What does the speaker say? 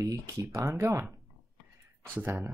We keep on going. So then